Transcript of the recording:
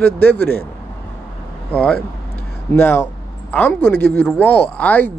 A dividend. All right. Now, I'm going to give you the raw. I